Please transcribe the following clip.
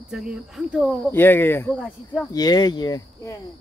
저기 황토 예, 예. 그거 가시죠? 예, 예. 예.